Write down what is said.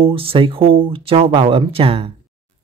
Sấy khô cho vào ấm trà.